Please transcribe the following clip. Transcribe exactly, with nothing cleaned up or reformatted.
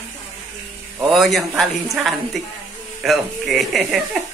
Oh, yang paling cantik. Oke.